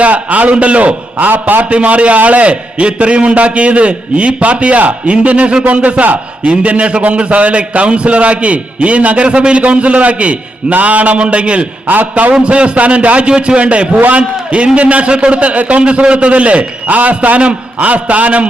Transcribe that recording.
ആളുണ്ടല്ലോ, ആ പാർട്ടി മാറിയ ആളെ ഇത്രയും ഉണ്ടാക്കിയത് ഈ പാർട്ടിയാ, Indian national കോൺഗ്രസാ. Indian national Congress അയാളെ കൗൺസിലറാക്കി, ഈ നഗരസഭയിൽ കൗൺസിലറാക്കി. നാണമുണ്ടെങ്കിൽ ആ കൗൺസിലർ സ്ഥാനം രാജിവെച്ച് വേണ്ടേ പോവാൻ? ഇന്ത്യൻ നാഷണൽ കോൺഗ്രസ് കൊടുത്തതല്ലേ ആ സ്ഥാനം? ആ സ്ഥാനം.